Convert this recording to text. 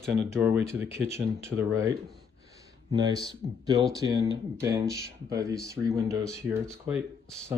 And a doorway to the kitchen to the right. Nice built-in bench by these three windows here. It's quite